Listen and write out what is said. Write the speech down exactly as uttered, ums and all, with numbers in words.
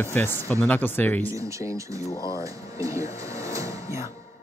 Fist from the Knuckles series. You didn't change who you are in here. Yeah.